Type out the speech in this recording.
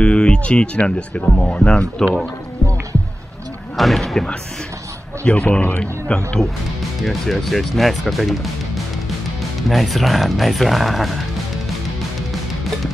11日なんですけども、なんと雨降ってます。やばい、なんと。よしよしよし、ナイス語り。 Nice run, nice run。